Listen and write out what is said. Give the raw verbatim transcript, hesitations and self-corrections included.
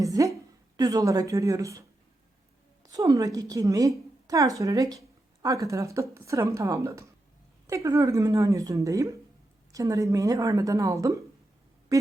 Düz olarak örüyoruz. Sonraki iki ilmeği ters örerek arka tarafta sıramı tamamladım. Tekrar örgümün ön yüzündeyim. Kenar ilmeğini örmeden aldım.